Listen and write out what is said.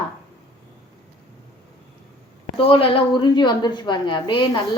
தோலெல்லாம் உறிஞ்சி வந்துருச்சு பாருங்க. அப்படியே நல்லா.